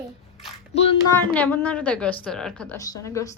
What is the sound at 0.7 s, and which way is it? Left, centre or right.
Speech, centre.